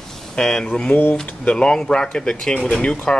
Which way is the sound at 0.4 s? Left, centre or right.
Centre.